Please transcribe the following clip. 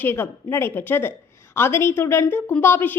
நடைபெற்றது. அதனைத் தொடர்ந்து கும்பாபிஷேகம்.